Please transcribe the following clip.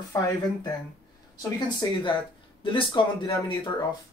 5 and 10. So we can say that the least common denominator of